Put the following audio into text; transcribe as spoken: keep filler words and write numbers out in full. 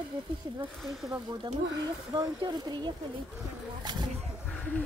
две тысячи двадцать третьего года. Мы приех... Волонтеры приехали.